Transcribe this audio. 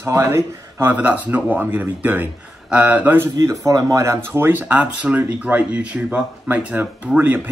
Entirely. However, that's not what I'm going to be doing. Those of you that follow MyDamnToys, absolutely great YouTuber, makes a brilliant